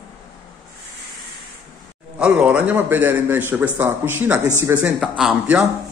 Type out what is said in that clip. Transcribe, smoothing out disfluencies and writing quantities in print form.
Allora, andiamo a vedere invece questa cucina che si presenta ampia.